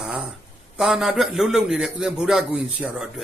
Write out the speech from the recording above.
သာသနာအတွက်အလုပ်လုပ်နေတဲ့ဦးဇင်းဗုဒ္ဓဂုံဆရာတော်အတွက်။